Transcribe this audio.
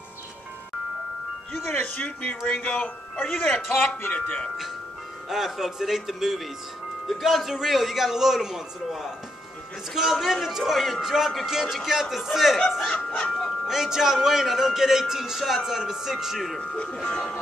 You gonna shoot me, Ringo? Or are you gonna talk me to death? All right, folks, it ain't the movies. The guns are real. You gotta load them once in a while. It's called inventory, you drunk, or can't you count to six? I ain't John Wayne. I don't get 18 shots out of a six-shooter.